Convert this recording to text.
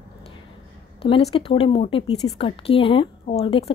तो मैंने इसके थोड़े मोटे पीसेस कट किए हैं और देख सकते।